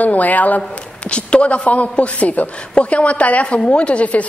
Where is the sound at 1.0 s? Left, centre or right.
Left.